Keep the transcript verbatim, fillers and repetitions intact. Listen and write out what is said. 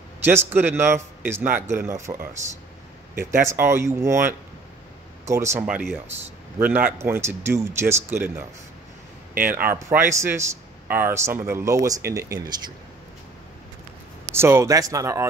Just good enough is not good enough for us. If that's all you want, go to somebody else. We're not going to do just good enough. And our prices are some of the lowest in the industry. So that's not our